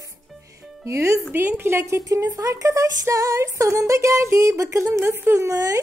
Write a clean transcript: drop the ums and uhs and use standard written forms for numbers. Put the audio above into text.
100.000 plaketimiz arkadaşlar. Sonunda geldi. Bakalım nasılmış.